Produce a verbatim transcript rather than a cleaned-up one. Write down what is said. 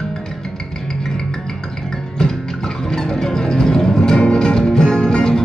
(no speech)